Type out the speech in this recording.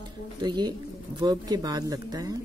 तो ये वर्ब के बाद लगता है।